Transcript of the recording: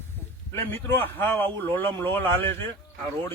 એટલે મિત્રો, હાવ આવું લોલમ લોલ હાલે છે આ રોડ.